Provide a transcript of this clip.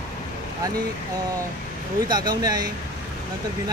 आणि रोहित आगावणे आहे, नंतर विनायक.